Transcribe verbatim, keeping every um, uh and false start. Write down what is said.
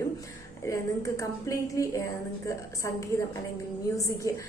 നിങ്ങൾക്ക് കംപ്ലീറ്റ്ലി നിങ്ങൾക്ക് സംഗീതം അല്ലെങ്കിൽ മ്യൂസിക്.